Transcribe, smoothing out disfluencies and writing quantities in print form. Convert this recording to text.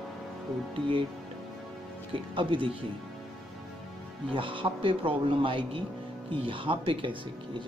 48। Okay, अभी देखिए यहाँ पे प्रॉब्लम आएगी कि यहाँ पे कैसे किए जाए।